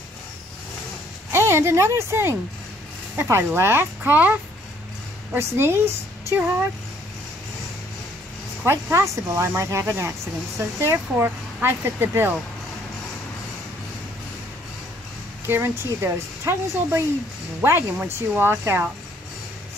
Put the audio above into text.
And another thing, if I laugh, cough, or sneeze too hard, it's quite possible I might have an accident. So therefore, I fit the bill. Guarantee those tongues will be wagging once you walk out.